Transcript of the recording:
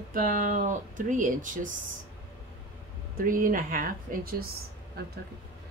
About 3 inches, 3.5 inches. I'm talking.